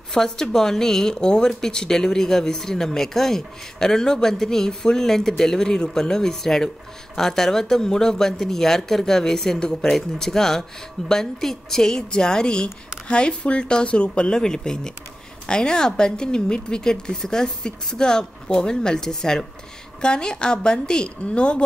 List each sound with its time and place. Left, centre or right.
0.1 s a woman's voice: centre